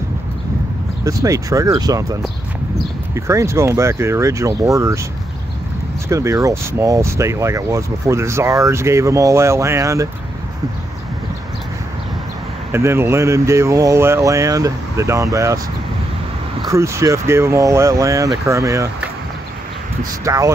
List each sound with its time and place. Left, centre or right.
1.0 s speech: centre
3.2 s speech: centre
6.0 s speech: centre
12.7 s speech: centre
16.6 s speech: centre